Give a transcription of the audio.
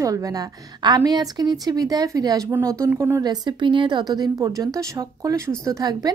চলবে না। আমি আজকে নিচ্ছি বিদায়, ফিরে আসবো নতুন কোনো রেসিপি নিয়ে। ততদিন পর্যন্ত সকলে সুস্থ থাকবেন।